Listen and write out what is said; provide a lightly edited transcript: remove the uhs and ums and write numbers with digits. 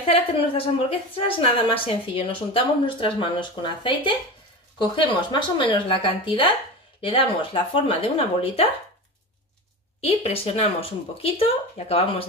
Empezar a hacer nuestras hamburguesas nada más sencillo, nos untamos nuestras manos con aceite, cogemos más o menos la cantidad, le damos la forma de una bolita y presionamos un poquito y acabamos.